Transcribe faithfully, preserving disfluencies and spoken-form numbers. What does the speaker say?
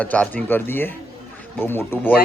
Charging કરી દઈએ. બહુ મોટું બોર્ડ.